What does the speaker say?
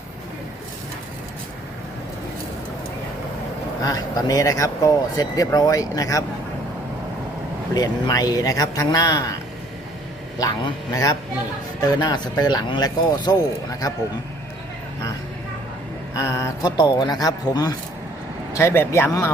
ตอนนี้นะครับก็เสร็จเรียบร้อยนะครับ เปลี่ยนใหม่นะครับทั้งหน้า หลังนะครับนี่สเตอร์หน้าสเตอร์หลังและก็โซ่นะครับผม ข้อต่อนะครับผม ใช้แบบย้ำเอา